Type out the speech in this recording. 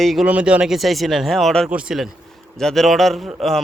এইগুলোর মধ্যে অনেকে চাইছিলেন, হ্যাঁ, অর্ডার করছিলেন, যাদের অর্ডার।